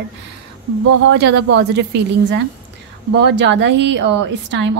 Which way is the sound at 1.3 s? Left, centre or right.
Right.